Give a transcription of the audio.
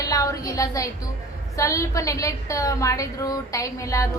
ಎಲ್ಲ ಅವ್ರಿಗೆ ಇಲಾಜ್ ಆಯಿತು. ಸ್ವಲ್ಪ ನೆಗ್ಲೆಕ್ಟ್ ಮಾಡಿದ್ರು ಟೈಮ್ ಎಲ್ಲಾರು.